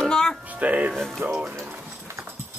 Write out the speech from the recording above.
More? Stay, then go, and then.